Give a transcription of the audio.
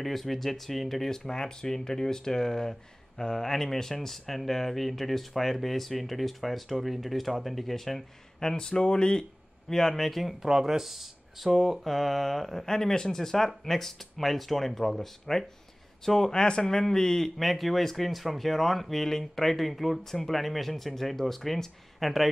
Introduced widgets, we introduced maps, we introduced animations, and we introduced Firebase, we introduced Firestore, we introduced authentication, and slowly we are making progress. So animations is our next milestone in progress, right? So as and when we make UI screens from here on, we'll try to include simple animations inside those screens and try